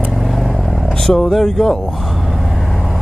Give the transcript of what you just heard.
So there you go.